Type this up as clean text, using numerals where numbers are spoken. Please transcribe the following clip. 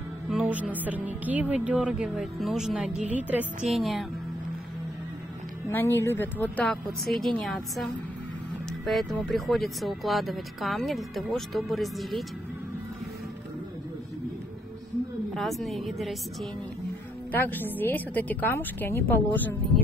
Нужно сорняки выдергивать, нужно делить растения. Они любят вот так вот соединяться. Поэтому приходится укладывать камни для того, чтобы разделить разные виды растений. Также здесь вот эти камушки, они положены.